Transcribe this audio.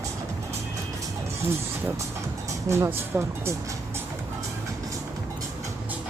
Ось так у нас в парку.